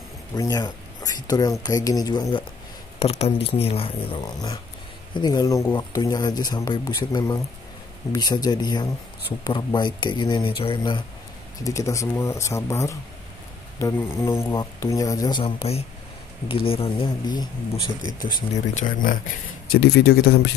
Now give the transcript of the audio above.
Punya fitur yang kayak gini juga nggak tertandingi lah gitu loh. Nah, ini tinggal nunggu waktunya aja sampai Buset memang bisa jadi yang super baik kayak gini nih coy. Nah, jadi kita semua sabar dan menunggu waktunya aja sampai gilirannya di Buset itu sendiri coy. Nah, jadi video kita sampai sini.